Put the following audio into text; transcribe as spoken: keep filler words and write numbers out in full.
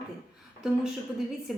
Тому що, подивіться,